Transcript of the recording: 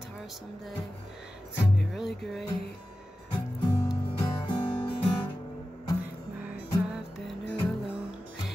Guitar someday. It's gonna be really great. I've been alone.